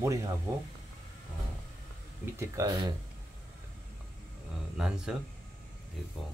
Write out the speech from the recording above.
모래하고 밑에 깔 난석 그리고.